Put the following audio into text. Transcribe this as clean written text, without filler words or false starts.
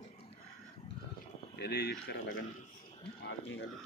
पहिले एडिट करा लागेल. मार्किंग.